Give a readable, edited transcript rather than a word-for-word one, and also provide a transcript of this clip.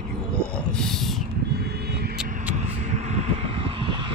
You lost.